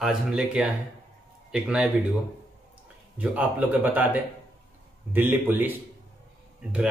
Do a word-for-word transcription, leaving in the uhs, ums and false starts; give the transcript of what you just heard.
आज हम लेके आए हैं एक नया वीडियो जो आप लोग के बता दें दिल्ली पुलिस।